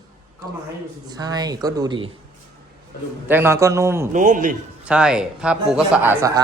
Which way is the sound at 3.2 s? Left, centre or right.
Centre.